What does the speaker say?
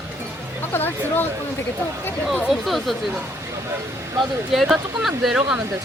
아까 난 들어갔으면 되게 좀 깨끗. 어, 없어졌어 지금. 나도 얘가 조금만 내려가면 돼.